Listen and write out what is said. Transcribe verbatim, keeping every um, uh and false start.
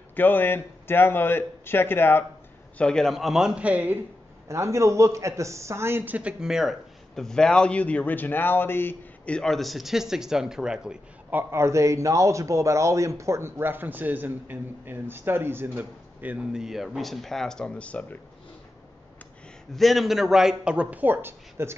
Go in, download it, check it out. So again, I'm, I'm unpaid, and I'm gonna look at the scientific merit, the value, the originality. Are the statistics done correctly? Are, are they knowledgeable about all the important references and, and, and studies in the, in the uh, recent past on this subject? Then I'm gonna write a report that's